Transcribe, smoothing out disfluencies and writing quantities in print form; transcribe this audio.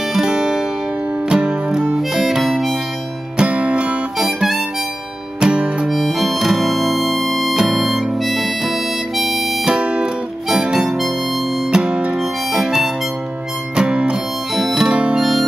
(no speech)